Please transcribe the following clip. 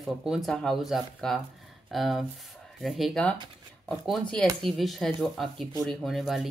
और कौन सा हाउस आपका रहेगा और कौन सी ऐसी विश है जो आपकी पूरी होने वाली।